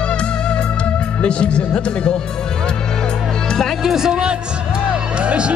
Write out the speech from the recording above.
Leishi kazang thāda lei ko. Thank you so much. Leishi.